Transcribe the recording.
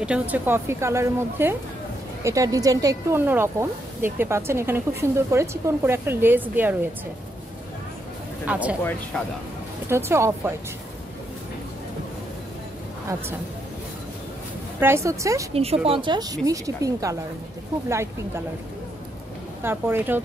এটা হচ্ছে কফি কালারের মধ্যে, এটা ডিজাইনটা একটু অন্যরকম দেখতে পাচ্ছেন। এখানে খুব সুন্দর করে চিকন করে একটা লেস দেওয়া রয়েছে। আচ্ছা, অফ হোয়াইট সাদা, এটা হচ্ছে অফ হোয়াইট। আচ্ছা, প্রাইস হচ্ছে 350, মিষ্টি পিঙ্ক কালারের মধ্যে, খুব light pink colour. তারপর এটা।